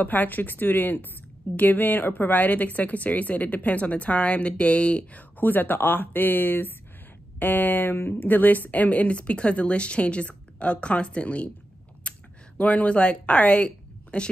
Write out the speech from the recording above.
Kilpatrick students given or provided? The secretary said it depends on the time, the date, who's at the office, and the list, and it's because the list changes constantly. Lauren was like, all right. And she